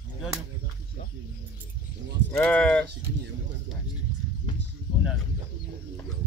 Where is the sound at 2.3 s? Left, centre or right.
Centre.